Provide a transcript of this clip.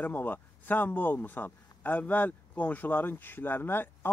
Kərimova, sən bu olmusan. Əvvəl qonşuların kişilərinə.